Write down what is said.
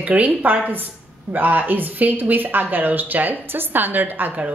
The green part is filled with agarose gel. It's a standard agarose.